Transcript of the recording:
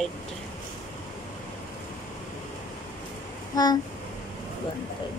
Ha? Bantay.